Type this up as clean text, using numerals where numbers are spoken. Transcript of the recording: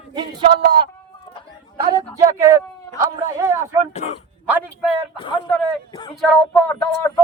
ইনশাল্লাহ তারেক জিয়াকে আমরা এই আসনটি মানিক ভাইয়ের আন্ডারে ইনশাল্লাহ উপহার দেওয়ার।